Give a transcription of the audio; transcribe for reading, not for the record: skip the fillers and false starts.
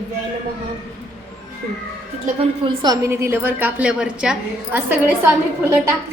नमः. तिथलं पण फुल स्वामीने दिलं बरं का आपल्या वरच्या. आज सगळे स्वामी फुलं टाक.